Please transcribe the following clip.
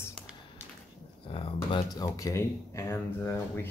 But okay, and we